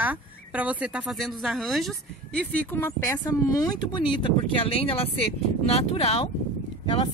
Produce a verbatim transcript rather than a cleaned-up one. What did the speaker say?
Pra você tá fazendo os arranjos e fica uma peça muito bonita, porque além dela ser natural, ela